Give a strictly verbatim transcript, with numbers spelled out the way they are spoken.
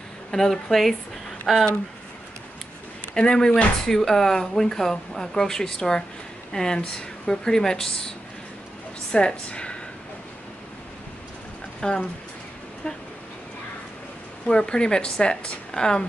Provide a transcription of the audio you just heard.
Another place. Um, and then we went to uh, Winco, a grocery store, and we're pretty much set. Um, yeah, we're pretty much set. Um,